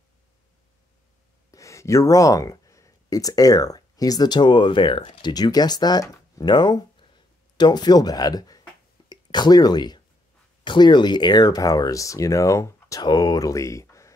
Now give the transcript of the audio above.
You're wrong. It's air. He's the Toa of Air. Did you guess that? No? Don't feel bad. Clearly, clearly air powers, you know? Totally.